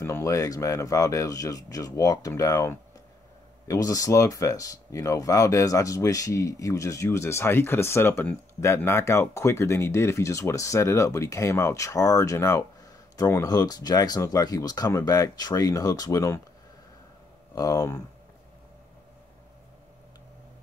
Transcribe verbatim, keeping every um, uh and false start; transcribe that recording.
Them legs, man. And Valdez just, just walked him down. It was a slugfest. You know, Valdez, I just wish he, he would just use his height. He could have set up a, that knockout quicker than he did if he just would have set it up. But he came out charging out, throwing hooks. Jackson looked like he was coming back, trading hooks with him. Um,